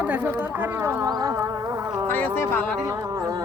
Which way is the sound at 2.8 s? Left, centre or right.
Right.